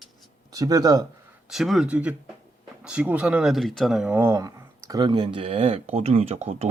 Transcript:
집에다 집을 이렇게 지고 사는 애들 있잖아요. 그런 게 이제 고둥이죠, 고둥.